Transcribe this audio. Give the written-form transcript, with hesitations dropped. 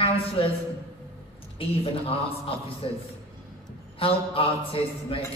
Counsellors, even arts officers. Help artists make.